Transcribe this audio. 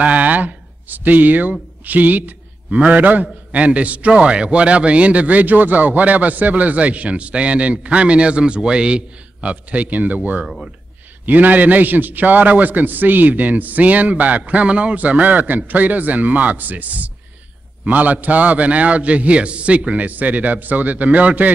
Lie, steal, cheat, murder, and destroy whatever individuals or whatever civilizations stand in communism's way of taking the world. The United Nations Charter was conceived in sin by criminals, American traitors, and Marxists. Molotov and Alger Hiss secretly set it up so that the military